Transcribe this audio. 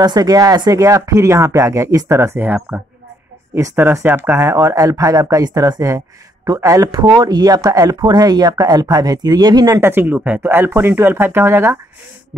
से गया, ऐसे गया, फिर यहाँ पे आ गया, इस तरह से है आपका, इस तरह से आपका है। और L5 आपका इस तरह से है। तो L4, ये आपका L4 है, ये आपका L5 है, तो ये भी non touching loop है। तो L4 into L5 क्या हो जाएगा?